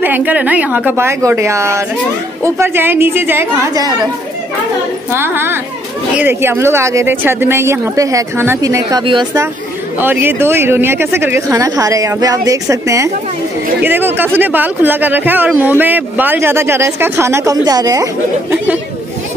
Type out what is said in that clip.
भयंकर है ना यहाँ का, बाय गॉड यार। ऊपर जाए नीचे जाए कहाँ जाए। हाँ हाँ, ये देखिए हम लोग आ गए थे छत में, यहाँ पे है खाना पीने का व्यवस्था। और ये दो हीरोइनियाँ कैसे करके खाना खा रहे हैं यहाँ पे, आप देख सकते हैं। ये देखो कसू ने बाल खुला कर रखा है और मुंह में बाल ज्यादा जा रहा है, इसका खाना कम जा रहा है।